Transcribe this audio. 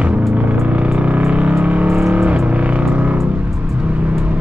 (no speech)